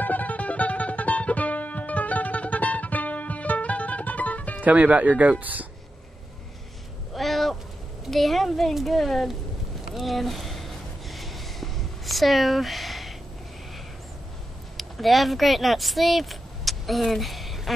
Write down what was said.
Tell me about your goats. Well, they haven't been good, and so they have a great night's sleep, and